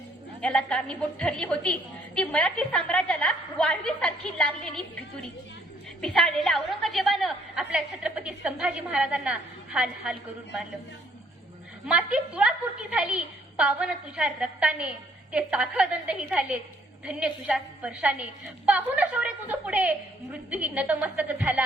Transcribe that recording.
याला कारणीभूत ठरली होती ती मराठी साम्राज्याला वाळवीसारखी लागलेली फितुरी. पिसाळलेल्या औरंगजेबानं आपल्या छत्रपती संभाजी महाराजांना हाल हाल करून मारलं. माती तुळापूर्ती झाली पावन तुझ्या रक्ताने, ते साखळदंडही झाले धन्य तुझ्या स्पर्शाने. पाहून शौर्य तुझं पुढे मृत्यूही नतमस्तक झाला.